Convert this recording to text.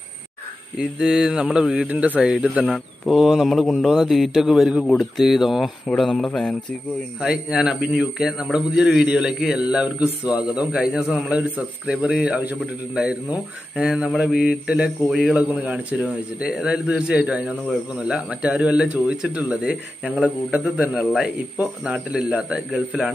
ഇത് നമ്മുടെ വീടിന്റെ സൈഡിൽ തന്നെ. ഇപ്പോൾ നമ്മൾ കൊണ്ടുവന്ന തീറ്റൊക്കെ ഇവർക്ക് കൊടുത്ത് ഇതോ ഇവിടെ നമ്മുടെ ഫാൻസി കോഴി. ഹായ്, ഞാൻ അബിൻ UK. നമ്മുടെ പുതിയൊരു വീഡിയോയിലേക്ക് എല്ലാവർക്കും സ്വാഗതം. കഴിഞ്ഞ ദിവസം നമ്മളെ ഒരു സബ്സ്ക്രൈബർ ആവശ്യപ്പെട്ടിട്ടുണ്ടായിരുന്നു നമ്മുടെ വീട്ടിലെ കോഴികളൊക്കെ ഒന്ന് കാണിച്ചു തരുമെന്ന് വെച്ചിട്ട്. ഏതായാലും തീർച്ചയായിട്ടും അതിനൊന്നും കുഴപ്പമൊന്നുമില്ല. മറ്റാരുമല്ല ചോദിച്ചിട്ടുള്ളത്, ഞങ്ങളെ കൂട്ടത്തിൽ തന്നെയുള്ള ഇപ്പോൾ നാട്ടിലില്ലാത്ത ഗൾഫിലാണ്.